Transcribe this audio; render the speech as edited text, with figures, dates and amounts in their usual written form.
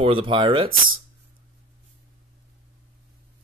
For the Pirates.